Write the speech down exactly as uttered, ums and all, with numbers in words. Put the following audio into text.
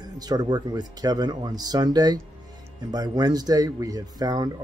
Started working with Kevin on Sunday, and by Wednesday we had found